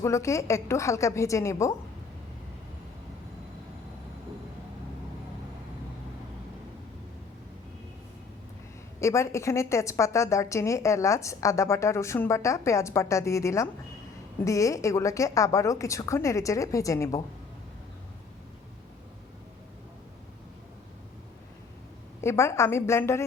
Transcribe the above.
এগুলোকে একটু হালকা ভেজে নেব। এবার এখানে তেজপাতা, দারচিনি, এলাচ, আদা বাটা, রসুন বাটা, পেঁয়াজ বাটা দিয়ে দিলাম। দিয়ে এগুলোকে আবারও কিছুক্ষণ নেড়েচেড়ে ভেজে নেব। এবার আমি ব্লেন্ডারে